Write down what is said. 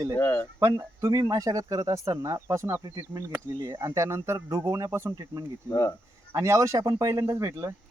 पण तुम्ही मशागत करत असताना पासून आपली ट्रीटमेंट घेतलेली आहे आणि त्यानंतर डुबवण्यापासून ट्रीटमेंट घेतलेली आहे आणि यावर्षी आपण पहिल्यांदाच भेटलोय.